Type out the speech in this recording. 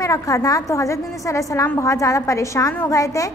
रखा था। तो हज़रत यूनुस अलैहिस्सलाम बहुत ज़्यादा परेशान हो गए थे।